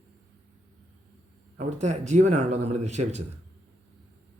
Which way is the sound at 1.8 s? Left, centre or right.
Right.